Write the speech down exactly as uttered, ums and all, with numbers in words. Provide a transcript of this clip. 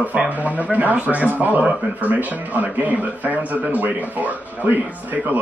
Available in November. So I Now for some guess before. follow-up information on a game that fans have been waiting for. Please take a look.